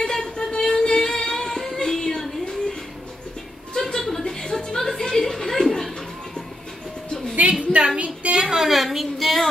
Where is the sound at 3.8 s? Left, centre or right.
Centre.